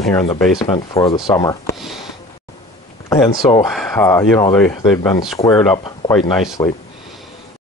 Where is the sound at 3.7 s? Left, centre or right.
Centre.